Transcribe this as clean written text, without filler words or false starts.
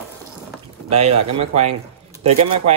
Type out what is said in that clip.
Đây là cái máy khoan. Thì cái máy khoan.